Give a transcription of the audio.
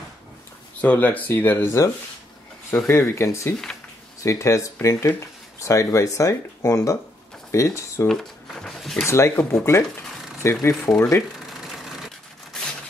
So let's see the result. So here we can see, so it has printed side by side on the page. So it's like a booklet. So if we fold it,